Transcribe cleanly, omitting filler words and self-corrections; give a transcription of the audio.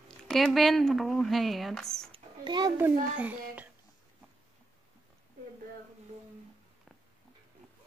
Geben Ruhe jetzt. Bewerbung.